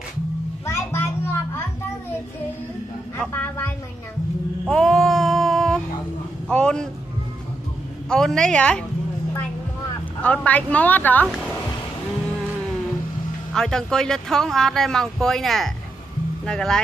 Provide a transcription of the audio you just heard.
វាយបាញ់ងាប់អត់ទៅវាឈឺអាប៉ាវាយមិញហ្នឹង អូអូននេះហ៎ បាញ់មាត់ អូនបែកមាត់ហ៎ឲ្យទៅអង្គុយលើធុងអត់ទេមកអង្គុយណែនៅកន្លែង។